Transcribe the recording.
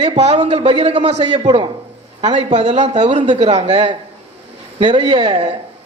பாவங்கள் பகிரங்கமாக செய்யப்படும். ஆனால் இப்போ அதெல்லாம் தவிர்த்துக்கிறாங்க. நிறைய.